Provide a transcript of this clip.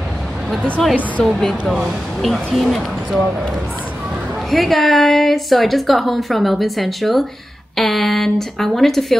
But this one is so big though, $18. Hey guys, so I just got home from Melbourne Central and I wanted to film.